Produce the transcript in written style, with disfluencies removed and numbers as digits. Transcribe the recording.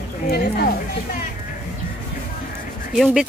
Ayan. Yung